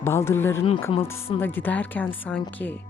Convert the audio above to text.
Baldırlarının kımıltısında giderken sanki.